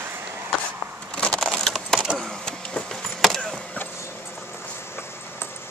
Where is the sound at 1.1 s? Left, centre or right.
Centre.